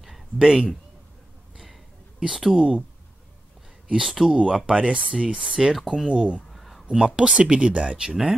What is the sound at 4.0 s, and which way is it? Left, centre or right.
Speech, centre.